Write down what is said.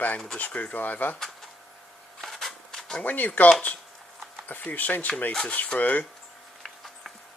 Band with the screwdriver, and when you've got a few centimetres through,